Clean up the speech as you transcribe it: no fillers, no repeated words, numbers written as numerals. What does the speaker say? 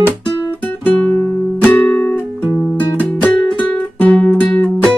(no speech)